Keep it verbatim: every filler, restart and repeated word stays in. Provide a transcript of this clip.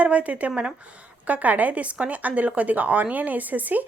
తర్వాత అయితే మనం ఒక కడాయి తీసుకొని అందులో కొద్దిగా ఆనియన్ వేసేసి.